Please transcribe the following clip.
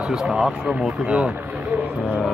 Zjus nao achteren mótte gaon.